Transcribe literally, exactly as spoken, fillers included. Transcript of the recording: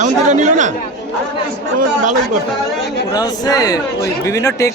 এখন যেটা নিল না, ও ভালোই করছে। ওরা হচ্ছে ওই বিভিন্ন টেক।